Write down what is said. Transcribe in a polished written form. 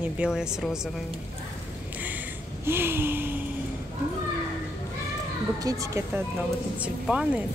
Белые с розовыми. Букетики это одно, вот и тюльпаны.